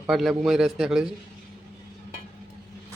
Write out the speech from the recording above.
લેબુમાં રસ નીકળે છે.